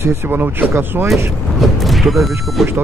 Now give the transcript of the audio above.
Receba notificações toda vez que eu postar.